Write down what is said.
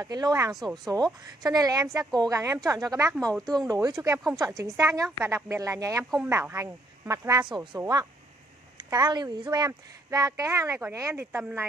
Cái lô hàng xổ số, cho nên là em sẽ cố gắng em chọn cho các bác màu tương đối chứ em không chọn chính xác nhá. Và đặc biệt là nhà em không bảo hành mặt hoa xổ số ạ. Các bác lưu ý giúp em. Và cái hàng này của nhà em thì tầm này.